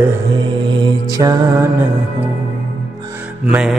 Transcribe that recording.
पहचान हूँ। मैं।